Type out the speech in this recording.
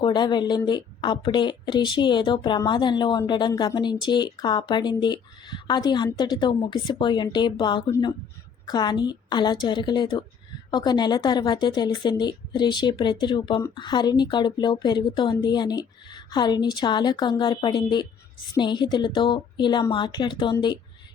కూడా వెళ్ళింది. అప్పుడే రిషి ఏదో ప్రమాదంలో ఉండడం గమనించి కాపాడింది. అది అంతటితో ముగిసిపోయి ఉంటే బాగుండు. కానీ అలా జరగలేదు. ఒక నెల తర్వాతే తెలిసింది రిషి ప్రతిరూపం హరిణి కడుపులో పెరుగుతోంది అని. హరిణి చాలా కంగారు పడింది. స్నేహితులతో ఇలా మాట్లాడుతోంది.